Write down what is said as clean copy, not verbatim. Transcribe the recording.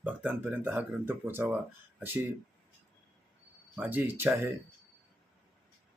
भक्तांपर्यंत हा ग्रंथ पोचावा अशी माझी इच्छा आहे.